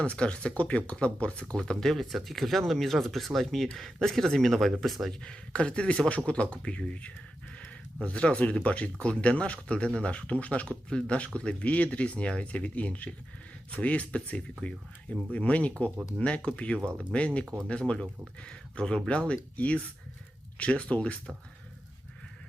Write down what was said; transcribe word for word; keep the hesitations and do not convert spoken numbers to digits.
Не скаже, це копія котла Борца, коли там дивляться, тільки глянули, мені зразу присилають мені, на скільки разів мені на Viber присилають. Каже, ти дивися, вашу котла копіюють. Зразу люди бачать, коли де наш котел, де не наш. Тому що наш котли, наші котли відрізняються від інших своєю специфікою. І ми нікого не копіювали, ми нікого не змальовували. Розробляли із чистого листа.